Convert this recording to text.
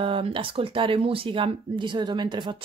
ascoltare musica di solito mentre faccio.